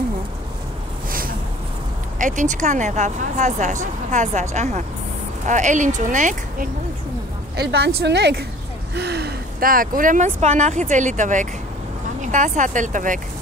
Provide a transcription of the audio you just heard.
Այդ ինչքան եղավ։ 1000, 1000, ահա։ Էլ ինչ ունեք։ Էլ բան չունեմ։ Էլ բան չունեք։ Так, ուրեմն սպանախից էլի տվեք։ 10 հատ էլ տվեք։